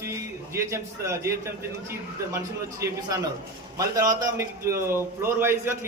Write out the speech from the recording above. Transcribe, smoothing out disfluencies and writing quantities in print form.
GHMC నుంచి ఇద్దరు మనుషులు వచ్చి చేపిస్తా అన్నారు. మళ్ళీ తర్వాత మీకు ఫ్లోర్ వైజ్గా.